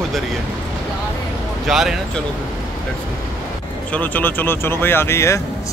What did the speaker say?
उधर ही है, जा रहे हैं ना, चलो फिर let's go. चलो चलो चलो चलो भाई, आ गई है।